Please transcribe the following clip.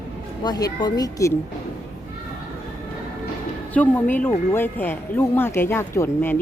บ่เฮ็ดบ่มีกิน ซุมบ่มีลูกรวยแท้ลูกมากแกยากจนแม่น